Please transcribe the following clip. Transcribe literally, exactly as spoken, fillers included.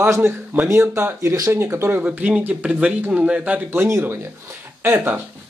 Важных момента и решения, которые вы примете предварительно на этапе планирования. Это